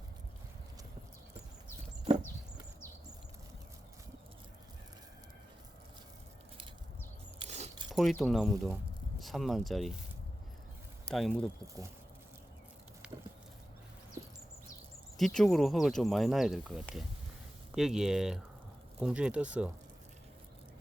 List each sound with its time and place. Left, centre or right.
7.4 s keys jangling: right
7.9 s speech: centre
11.1 s speech: centre
15.2 s speech: centre